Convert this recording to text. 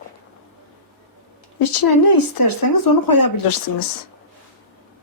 İçine ne isterseniz onu koyabilirsiniz.